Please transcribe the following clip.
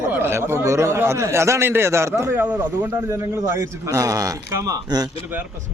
അല്ല, അപ്പൊ വെറും അതാണ് ഇതിന്റെ യഥാർത്ഥം. അതാണ് യാഥാർത്ഥ്യം. അതുകൊണ്ടാണ് ജനങ്ങൾ സഹകരിച്ചിട്ടുള്ളത്. ഇതിൽ വേറെ പ്രശ്നം.